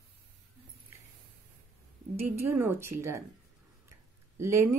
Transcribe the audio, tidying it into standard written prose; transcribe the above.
Did you know, children? Lenin